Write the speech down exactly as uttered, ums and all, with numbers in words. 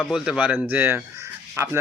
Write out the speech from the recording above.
বলতে পারেন যে আপনার।